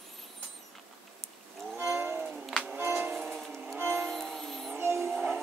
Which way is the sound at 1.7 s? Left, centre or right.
Right.